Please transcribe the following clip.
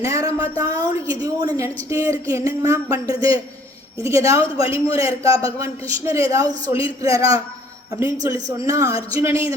நேரம் பார்த்தாலும் எதையோ ஒன்று நினச்சிட்டே இருக்கு. என்னங்க மேம் பண்ணுறது? இதுக்கு ஏதாவது வழிமுறை இருக்கா? பகவான் கிருஷ்ணர் ஏதாவது சொல்லியிருக்கிறாரா அப்படின்னு சொல்லி சொன்னால் அர்ஜுனனே இந்த